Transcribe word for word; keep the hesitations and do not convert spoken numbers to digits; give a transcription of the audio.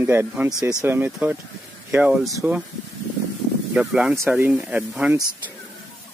The advanced S R method. Here also the plants are in advanced.